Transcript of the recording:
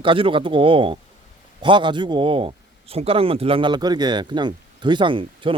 가지로 가지고 과 가지고 손가락만 들락날락거리게 그냥 더 이상 저는.